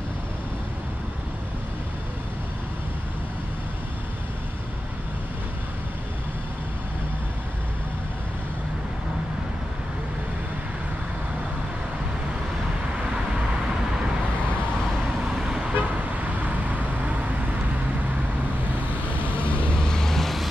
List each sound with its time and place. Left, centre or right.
15.3 s vehicle: centre
16.4 s vehicle: right
19.4 s vehicle: left
19.8 s vehicle: centre